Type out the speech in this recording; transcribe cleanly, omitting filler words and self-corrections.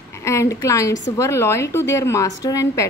And clients were loyal to their master and.